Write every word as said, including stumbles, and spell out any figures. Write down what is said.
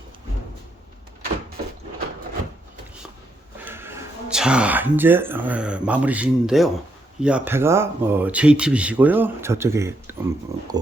자, 이제 어, 마무리 짓는데요. 이 앞에가 뭐 제이티비씨고요. 저쪽에 음, 그.